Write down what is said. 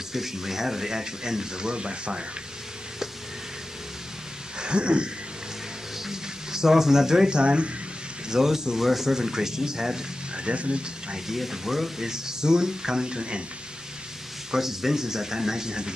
Description we have of the actual end of the world by fire. So from that very time, those who were fervent Christians had a definite idea the world is soon coming to an end. Of course, it's been since that time 1900.